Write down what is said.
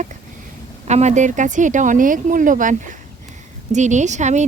আমাদের কাছে এটা অনেক মূল্যবান জিনিস। আমি